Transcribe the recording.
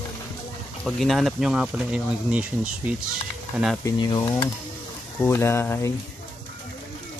Pag ginanap nyo nga pala yung ignition switch, hanapin nyo yung kulay.